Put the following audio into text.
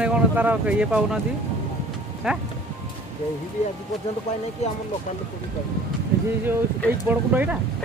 କ'ଣ ତାର ଇଏ ପାଉନାହାନ୍ତି? କେହି ବି ଆଜି ପର୍ଯ୍ୟନ୍ତ ପାଇନାହିଁ କି ଆମ ଲୋକାଲ ଲୋକ ବି ପାଇନାହିଁ। ଏଇ ଯୋଉ ଏଇ ବଡ଼ କୁଣ୍ଡ ଏଇଟା।